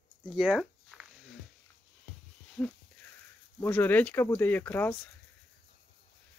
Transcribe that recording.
Є? Може, редька буде якраз.